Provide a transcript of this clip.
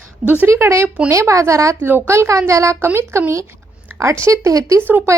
दुसरीकडे पुणे बाजारात लोकल कांद्याला कमीत कमी 833 रुपये.